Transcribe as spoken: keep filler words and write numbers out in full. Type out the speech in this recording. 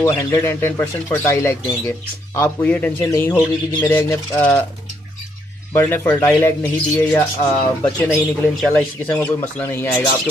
Hundred and ten percent fertile egg देंगे। आपको ये टेंशन नहीं होगी कि जी मेरे एग ने बर्ड ने फर्टाइल एग नहीं दिए या आ, बच्चे नहीं निकले। इंशाल्लाह इस किस्म का कोई मसला नहीं आएगा आपके।